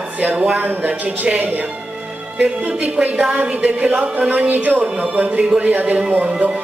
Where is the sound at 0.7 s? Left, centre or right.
Right.